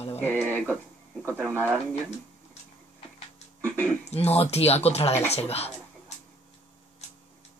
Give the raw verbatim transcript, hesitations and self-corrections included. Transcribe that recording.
Vale, vale. Que encontré una dungeon. No, tío, ha encontrado la de la selva.